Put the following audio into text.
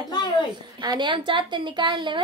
आणि आमच्या आत्यांनी काय आणलंय?